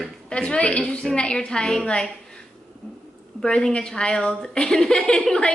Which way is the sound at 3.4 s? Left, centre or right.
Centre.